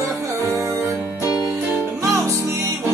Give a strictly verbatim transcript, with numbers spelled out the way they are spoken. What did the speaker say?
Heard. Mostly.